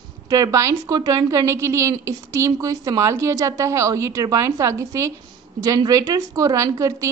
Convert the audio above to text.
Turbines को turn करने के लिए स्टीम को इस्तेमाल किया जाता है और ये टरबाइंस आगे से जनरेटर्स को रन करते।